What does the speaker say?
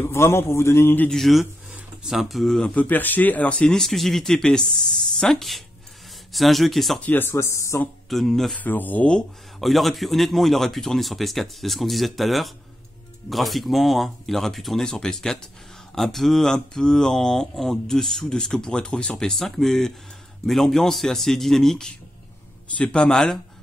Vraiment, pour vous donner une idée du jeu, c'est un peu perché. Alors, c'est une exclusivité PS5. C'est un jeu qui est sorti à 69 €. Oh, il aurait pu, honnêtement, il aurait pu tourner sur PS4. C'est ce qu'on disait tout à l'heure. Graphiquement, hein, il aurait pu tourner sur PS4. Un peu en dessous de ce que pourrait trouver sur PS5, mais l'ambiance est assez dynamique. C'est pas mal.